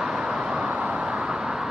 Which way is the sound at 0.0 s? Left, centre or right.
Centre.